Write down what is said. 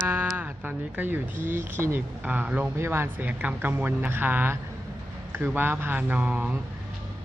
ตอนนี้ก็อยู่ที่คลินิกโรงพยาบาลศัลยกรรมกมลนะคะ คือว่าพาน้อง